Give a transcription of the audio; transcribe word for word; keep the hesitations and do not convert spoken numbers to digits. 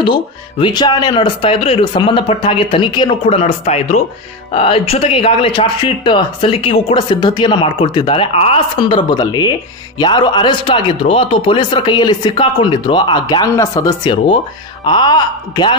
ವಿಚಾರಣೆ ನಡೆಸ್ತಾ ಇದ್ರು, ಇವ್ರಿಗೆ ಸಂಬಂಧಪಟ್ಟ ಹಾಗೆ ತನಿಖೆಯನ್ನು ಕೂಡ ನಡೆಸ್ತಾ ಇದ್ರು. ಜೊತೆಗೆ ಈಗಾಗಲೇ ಚಾರ್ಜ್ ಶೀಟ್ ಸಲ್ಲಿಕೆಗೂ ಕೂಡ ಸಿದ್ಧತೆಯನ್ನು ಮಾಡ್ಕೊಳ್ತಿದ್ದಾರೆ. ಆ ಸಂದರ್ಭದಲ್ಲಿ ಯಾರು ಅರೆಸ್ಟ್ ಆಗಿದ್ರು ಅಥವಾ ಪೊಲೀಸರ ಕೈಯಲ್ಲಿ ಸಿಕ್ಕಾಕೊಂಡಿದ್ರು ಆ ಗ್ಯಾಂಗ್ನ ಸದಸ್ಯರು, ಆ ಗ್ಯಾಂಗ್.